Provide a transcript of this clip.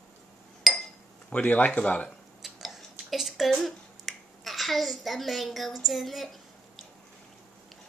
What do you like about it? It's good. It has the mangoes in it.